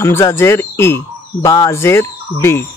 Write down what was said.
হামজা জের ই, বা জের বি।